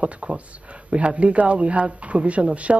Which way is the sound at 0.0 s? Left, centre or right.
Right.